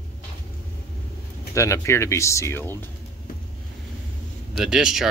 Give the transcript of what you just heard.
Doesn't appear to be sealed. The discharge.